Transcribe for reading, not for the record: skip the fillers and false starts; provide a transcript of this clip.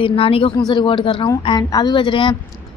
नानी के फ़ोन से रिकॉर्ड कर रहा हूँ। एंड अभी बज रहे हैं।